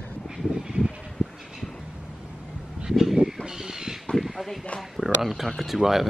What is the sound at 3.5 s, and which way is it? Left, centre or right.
Bird, centre.